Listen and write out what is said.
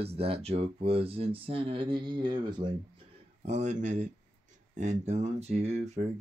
That joke was insanity. It was lame. I'll admit it. And don't you forget.